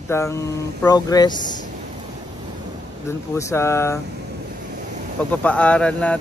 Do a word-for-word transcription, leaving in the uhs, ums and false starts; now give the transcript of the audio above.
Ang progress dun po sa pagpapaaral natin.